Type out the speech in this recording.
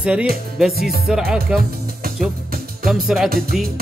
سريع، بس هي السرعة كم؟ شوف كم سرعة ال D.